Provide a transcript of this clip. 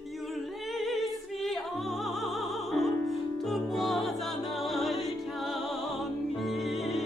You raise me up to more than I can be.